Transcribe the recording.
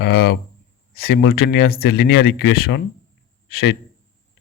সিমুলটেনিয়াস যে linear equation, সেই।